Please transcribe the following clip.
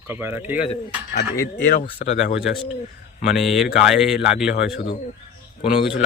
পায়রা, ঠিক আছে। আর এর অবস্থাটা দেখো জাস্ট, মানে এর গায়ে লাগলে হয় শুধু কোনো কিছু।